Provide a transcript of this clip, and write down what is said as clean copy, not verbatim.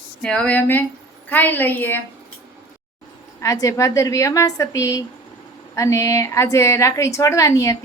ને હવે અમે ખાઈ લઈએ. આજે ભાદરવી અમાસ હતી અને આજે રાખડી છોડવાની હતી.